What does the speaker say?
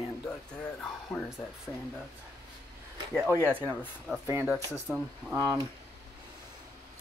Fan duct that. Where is that fan duct? Yeah, oh yeah, it's gonna have a fan duct system.